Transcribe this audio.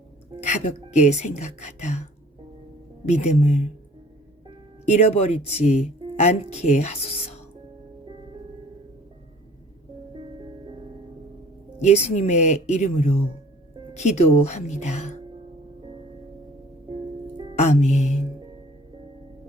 가볍게 생각하다 믿음을 잃어버리지 않게 하소서. 예수님의 이름으로 기도합니다. 아멘.